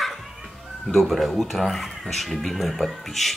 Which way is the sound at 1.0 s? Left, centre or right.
Centre.